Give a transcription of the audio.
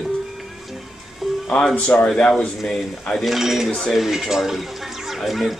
I'm sorry, that was mean. I didn't mean to say retarded. I meant